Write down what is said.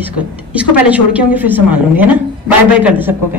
इसको पहले छोड़ के आऊंगी, फिर संभाल लूंगी, है ना। बाय बाय कर दे सबको।